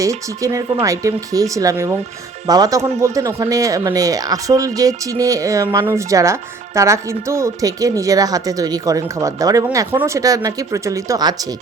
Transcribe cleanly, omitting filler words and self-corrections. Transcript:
চিকেনের কোনো আইটেম খেয়েছিলাম এবং বাবা তখন বলতেন ওখানে মানে আসল যে চীনে মানুষ যারা, তারা কিন্তু থেকে নিজেরা হাতে তৈরি করেন খাবার দাবার, এবং এখনও সেটা নাকি প্রচলিত আছে।